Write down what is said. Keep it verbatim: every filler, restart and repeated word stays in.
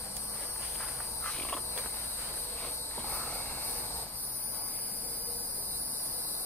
(no speech)